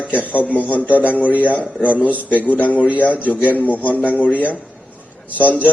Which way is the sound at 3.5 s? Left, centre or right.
Left.